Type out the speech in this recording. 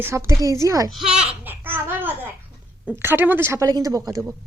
সব থেকে ইজি হয়। হ্যাঁ, দেখো, আবার মজা দেখো। খাটের মধ্যে ঝাপালে কিন্তু বকা দেবো।